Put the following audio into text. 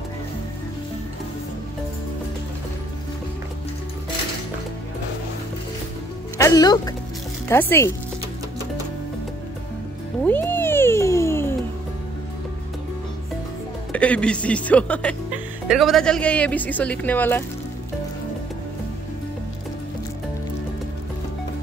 And look, Dasi. Wee. ABC सो। तेरे को पता चल गया ये ABC सो लिखने वाला है।